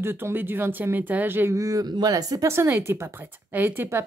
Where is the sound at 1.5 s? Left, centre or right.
Right.